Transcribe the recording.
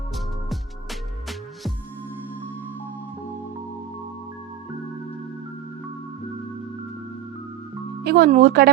ಈಗ ಒಂದು 3 ಕಡೆ.